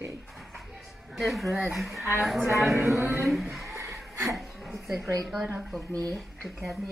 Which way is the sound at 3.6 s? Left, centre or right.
Right.